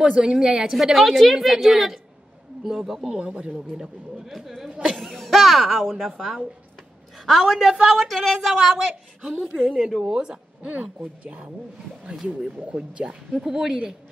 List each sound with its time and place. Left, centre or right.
0.0 s a woman's voice: right
0.9 s a woman's voice: centre
3.1 s speech: right
4.3 s a woman's voice: centre
5.0 s music: centre
5.9 s a woman's voice: centre
9.2 s speech: right
11.2 s speech: right
12.6 s speech: right
13.4 s a woman's voice: centre